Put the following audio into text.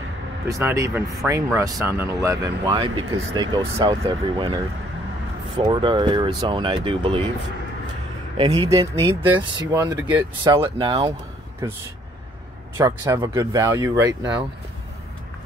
There's not even frame rust on an 11. Why? Because they go south every winter. Florida or Arizona, I do believe. And he didn't need this. He wanted to sell it now because trucks have a good value right now.